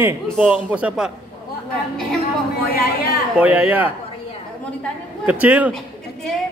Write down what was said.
Empo siapa? Empo Yaya. Empo Yaya. Mau ditanya gua. Kecil? Gede.